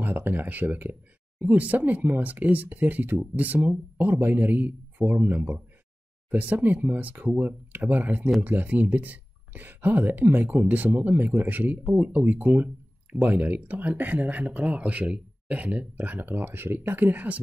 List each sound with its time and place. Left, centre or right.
0.0 s speech: right